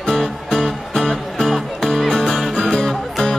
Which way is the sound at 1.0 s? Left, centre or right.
Centre.